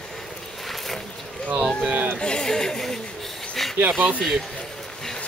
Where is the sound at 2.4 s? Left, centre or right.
Centre.